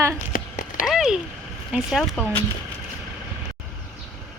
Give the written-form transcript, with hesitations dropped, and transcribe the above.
Ay! My cellphone.